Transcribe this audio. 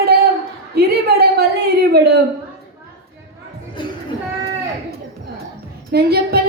Madam, ಇರಿ madam, ಅಲ್ಲೇ ಇರಿ ಮೇಡಮ್. ನಂಜಪ್ಪನ.